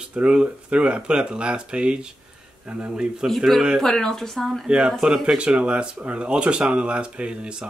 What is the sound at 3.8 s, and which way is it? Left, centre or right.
Speech, centre.